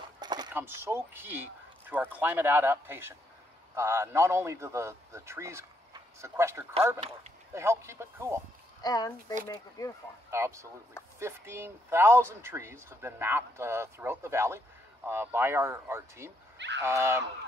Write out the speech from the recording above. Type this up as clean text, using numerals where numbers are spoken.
Become so key to our climate adaptation. Not only do the trees sequester carbon, they help keep it cool. And they make it beautiful. Absolutely. 15,000 trees have been mapped throughout the valley by our team.